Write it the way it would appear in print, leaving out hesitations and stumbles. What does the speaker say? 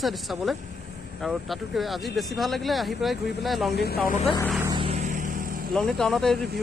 চাবলৈ। আৰু তাতোতকৈ আজি বেছি ভাল লাগিলে আহি পেলাই ঘূৰি পেলাই লংডিং টাউনতে। লংডিং টাউনতে।